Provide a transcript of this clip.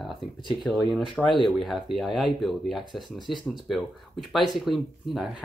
I think particularly in Australia, we have the AA bill, the Access and Assistance Bill, which basically, you know,